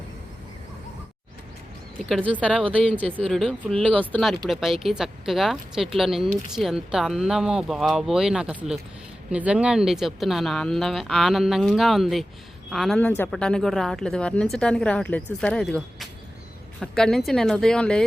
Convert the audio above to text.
ఇక్కడ చూసారా, ఉదయించే సూర్యుడు ఫుల్గా వస్తున్నారు ఇప్పుడే పైకి చక్కగా చెట్లో నుంచి. ఎంత అందమో బాబోయ్, నాకు అసలు నిజంగా అండి చెప్తున్నాను, ఆనందంగా ఉంది. ఆనందం చెప్పడానికి కూడా రావట్లేదు, వర్ణించడానికి రావట్లేదు. చూసారా, ఇదిగో అక్కడి నుంచి నేను ఉదయం.